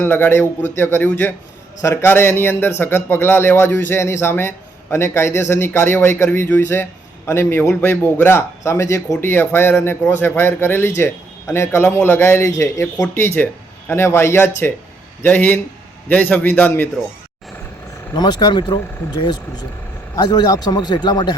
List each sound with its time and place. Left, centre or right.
0.0 s a man's voice: left
1.8 s a man's voice: left
13.1 s a man's voice: left
18.1 s speech: left